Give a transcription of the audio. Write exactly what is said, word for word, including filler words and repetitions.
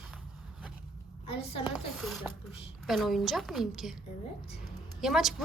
Anne sana takılacakmış. Ben oyuncak mıyım ki? Evet. Yamaç bu.